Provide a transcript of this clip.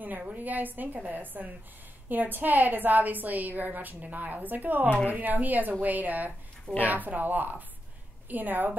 What do you guys think of this? And, you know, Ted is obviously very much in denial. He's like, oh, you know, he has a way to laugh it all off, you know.